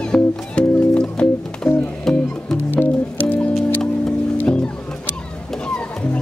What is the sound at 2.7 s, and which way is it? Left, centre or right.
Music, left.